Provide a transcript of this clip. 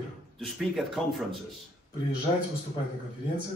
To speak at conferences. Приезжать, выступать на конференциях.